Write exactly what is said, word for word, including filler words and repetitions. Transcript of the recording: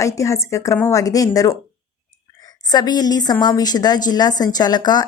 ಐತಿಹಾಸಿಕ ಕ್ರಮವಾಗಿದೆ ಎಂದರು. ಸಭೆಯಲ್ಲಿ ಸಮಾವೇಶದ ಜಿಲ್ಲಾ ಸಂಚಾಲಕ.